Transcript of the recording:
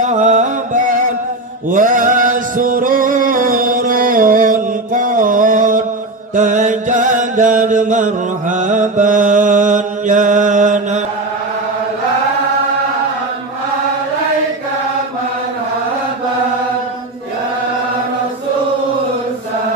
Marhaban wa sururun qad tajaddad marhaban ya Salam alaika marhaban ya Rasul.